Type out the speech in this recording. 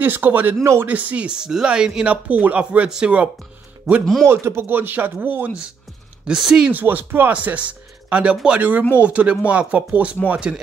Discovered the now deceased lying in a pool of red syrup with multiple gunshot wounds. The scenes was processed and the body removed to the morgue for post-mortem.